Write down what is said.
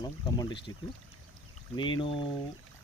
Khammam district. నేను.